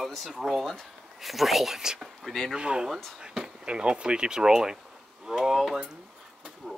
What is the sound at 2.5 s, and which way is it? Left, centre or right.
Speech, right.